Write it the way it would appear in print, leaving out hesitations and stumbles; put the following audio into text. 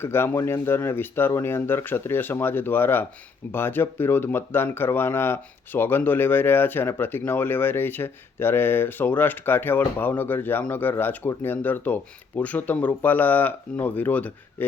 ગામોની અંદર અને વિસ્તારોની અંદર ક્ષત્રિય સમાજ દ્વારા ભાજપ વિરોધ મતદાન કરવાના સોગંદો લેવાઈ રહ્યા છે અને પ્રતિજ્ઞાઓ લેવાઈ રહી છે. ત્યારે સૌરાષ્ટ્ર, કાઠિયાવાડ, ભાવનગર, જામનગર, રાજકોટની અંદર તો પુરુષોત્તમ રૂપાલાનો વિરોધ એ